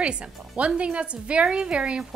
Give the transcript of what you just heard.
Pretty simple. One thing that's very, very important